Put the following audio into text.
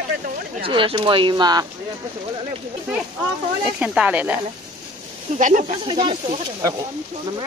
这也是墨鱼吗？也挺大的，来来。